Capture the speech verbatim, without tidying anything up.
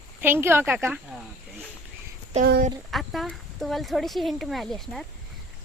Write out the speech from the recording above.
Thank you हा काका. हां, thank you. तर आता तुम्हाला थोडीशी हिंट मिळाली असणार.